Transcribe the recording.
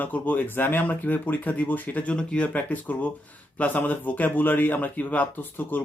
করব, এক্সামে আমরা কিভাবে পরীক্ষা দিব সেটার জন্য কিভাবে প্র্যাকটিস করব, প্লাস আমাদের ভোক্যাবুলারি আমরা কিভাবে আত্মস্থ করব।